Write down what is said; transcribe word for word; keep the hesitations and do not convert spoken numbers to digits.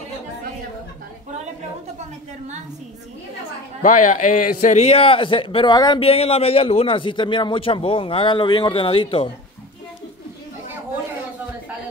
Pero le pregunto para meter más, sí, sí. Vaya, eh, sería, se, pero hagan bien en la media luna, si se mira muy chambón, háganlo bien ordenadito.